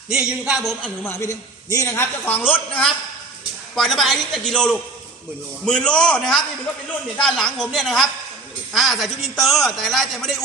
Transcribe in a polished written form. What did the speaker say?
นี่ยืนอยู่ข้างผมอ่ะหนูมาพี่ดินี่นะครับเจ้าของรถนะครับ ปล่อยระบายอายุจะกี่โลลูก 10,000 โล 10,000 โลนะครับนี่เป็นรถเป็นรุ่นเนี่ยด้านหลังผมเนี่ยนะครับ ใส่ชุดอินเตอร์แต่อะไรแต่ไม่ได้